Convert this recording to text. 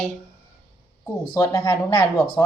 กุ้งสดนะคะหนูนาลวก